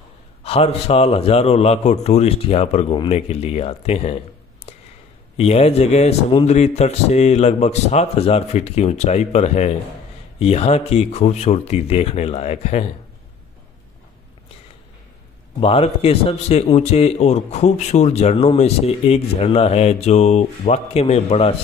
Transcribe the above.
हर साल हजारों लाखों टूरिस्ट यहाँ पर घूमने के लिए आते हैं। यह जगह समुद्री तट से लगभग 7000 फीट की ऊंचाई पर है। यहाँ की खूबसूरती देखने लायक है। भारत के सबसे ऊंचे और खूबसूरत झरनों में से एक झरना है जो वाकई में बड़ा।